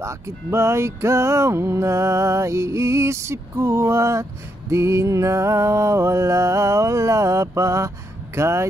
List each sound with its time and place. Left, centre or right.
0.0 s music: right
8.4 s speech: right